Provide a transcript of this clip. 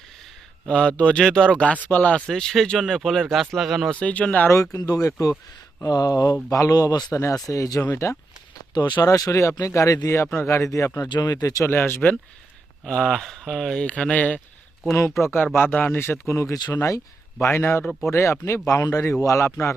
তো যেহেতু আরও গাছপালা আছে সেই জন্যে ফলের গাছ লাগানো আছে, এই জন্য আরও কিন্তু একটু ভালো অবস্থানে আছে এই জমিটা। তো সরাসরি আপনি গাড়ি দিয়ে, আপনার গাড়ি দিয়ে আপনার জমিতে চলে আসবেন। এখানে কোনো প্রকার বাধা নিষেধ কোনো কিছু নাই। বাইনার পরে আপনি বাউন্ডারি ওয়াল আপনার।